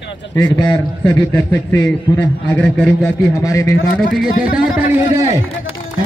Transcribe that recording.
एक बार सभी दर्शक से पुनः आग्रह करूंगा कि हमारे मेहमानों के लिए जोरदार ताली हो जाए।